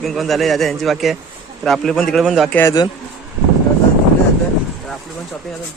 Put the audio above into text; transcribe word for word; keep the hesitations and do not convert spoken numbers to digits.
Shopping कोण झाले, आता यांची बाकी आहे. तर आपले पण तिकडे पण बाकी आहे अजून. तर आता तिकडे जातोय. तर आपली पण शॉपिंग अजून.